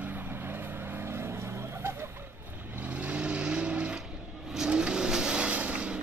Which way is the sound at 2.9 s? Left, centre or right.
Right.